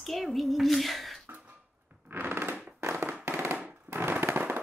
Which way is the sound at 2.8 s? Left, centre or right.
Right.